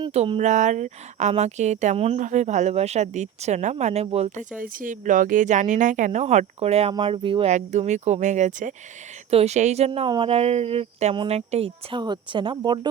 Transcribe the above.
তোমরা আর আমাকে তেমনভাবে ভালোবাসা দিচ্ছ না, মানে বলতে চাইছি ব্লগে জানি না কেন হট করে আমার ভিউ একদমই কমে গেছে। তো সেই জন্য আমার আর তেমন একটা ইচ্ছা হচ্ছে না, বড্ড।